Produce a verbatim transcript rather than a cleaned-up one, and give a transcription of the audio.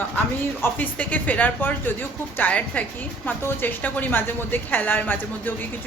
আমি অফিস থেকে ফেরার পর যদিও খুব টায়ার্ড থাকি, তো চেষ্টা করি মাঝে মধ্যে খেলার, মাঝে মধ্যে ওকে কিছু।